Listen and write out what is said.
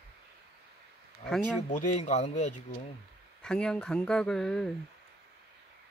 방향. 아, 지금 모델인 거 아는 거야 지금. 방향 감각을.